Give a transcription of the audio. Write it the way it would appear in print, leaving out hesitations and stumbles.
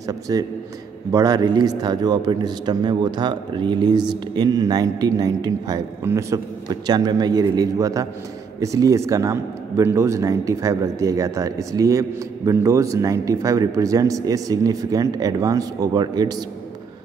सबसे बड़ा रिलीज़ था जो ऑपरेटिंग सिस्टम में, वो था रिलीज्ड इन 1995, 1995 में ये रिलीज़ हुआ था, इसलिए इसका नाम विंडोज़ 95 रख दिया गया था। इसलिए Windows 95 represents a significant advance over its।